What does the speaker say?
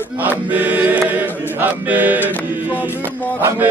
Ameni, ameni.